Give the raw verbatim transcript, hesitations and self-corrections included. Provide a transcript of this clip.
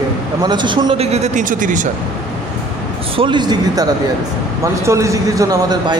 মানে হচ্ছে শূন্য ডিগ্রিতে তিনশো তিরিশ হয়, চল্লিশ ডিগ্রি তারা দিয়ে দিচ্ছে, মানে চল্লিশ ডিগ্রির জন্য আমাদের বাইরে।